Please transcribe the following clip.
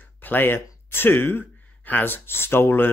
Player 2 has stolen.